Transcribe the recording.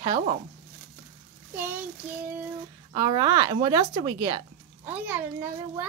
Tell them. Thank you. All right. And what else did we get? I got another.